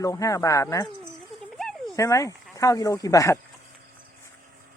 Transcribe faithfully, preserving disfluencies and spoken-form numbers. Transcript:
โลห้าบาทนะ ใช่ไหมข้าวกิโลกี่บาท